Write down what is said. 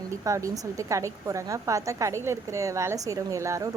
கண்டிப்பாக அப்படின்னு சொல்லிட்டு கடைக்கு போகிறாங்க. பார்த்தா கடையில் இருக்கிற வேலை செய்கிறவங்க எல்லாரும்.